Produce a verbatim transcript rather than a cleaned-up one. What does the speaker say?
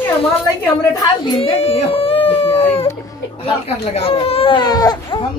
हमार लइके हमरे ढाल दिन देख लियो। हल्का लगावा। हम।